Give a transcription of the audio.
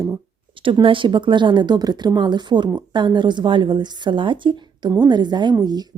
Щоб наші баклажани добре тримали форму та не розвалювались в салаті, тому нарізаємо їх.